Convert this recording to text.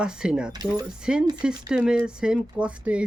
পাচ্ছি না। তো সেম সিস্টেমে সেম কস্টে।